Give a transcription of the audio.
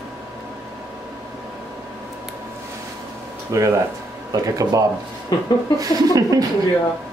Look at that, like a kebab. Yeah.